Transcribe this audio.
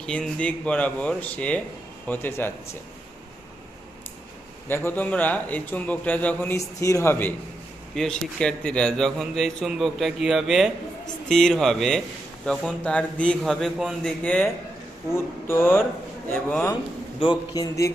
দিক বরাবর সে হতে চাচ্ছে। দেখো তোমরা, এই চুম্বকটা যখন স্থির হবে, প্রিয় শিক্ষার্থীরা, যখন এই চুম্বকটা কি হবে, স্থির হবে, তখন তার দিক হবে কোন দিকে? উত্তর এবং দক্ষিণ দিক।